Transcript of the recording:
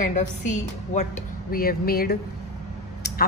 Kind of see what we have made.